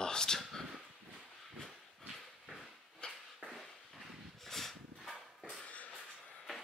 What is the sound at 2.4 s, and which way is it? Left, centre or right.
Dog, centre.